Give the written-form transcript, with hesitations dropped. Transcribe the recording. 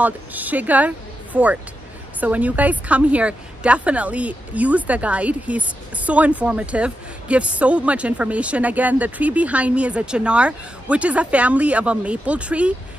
Called Shigar Fort. So when you guys come here, definitely use the guide. He's so informative, gives so much information. Again, the tree behind me is a chinar, which is a family of a maple tree.